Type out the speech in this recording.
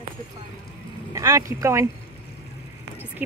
Keep going. Just keep.